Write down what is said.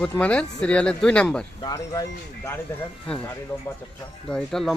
মানের সিরিয়ালের 2 নাম্বার। দাড়ি ভাই, দাড়ি দেখেন, দাড়ি লম্বা চপটা। দাড়িটা।